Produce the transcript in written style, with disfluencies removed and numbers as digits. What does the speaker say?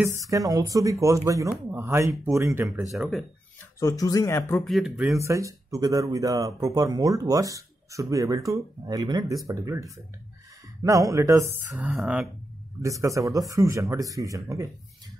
This can also be caused by high pouring temperature. Okay, so choosing appropriate grain size together with a proper mold wash should be able to eliminate this particular defect. Now let us discuss about the fusion. What is fusion? Okay.